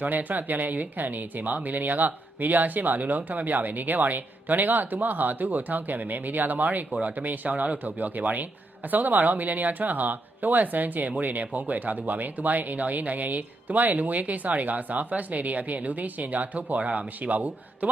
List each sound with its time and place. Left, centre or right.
0.0 s speech: right